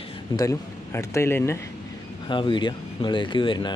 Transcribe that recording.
എന്തായാലും അടുത്തതിൽ തന്നെ ആ വീഡിയോ നിങ്ങളിലേക്ക് വരുന്നതാണ്.